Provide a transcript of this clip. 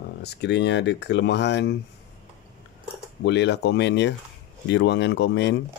Sekiranya ada kelemahan, bolehlah komen ya di ruangan komen.